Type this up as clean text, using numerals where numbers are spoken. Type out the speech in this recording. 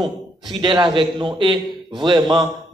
Fidèl avèk nou e vrèman.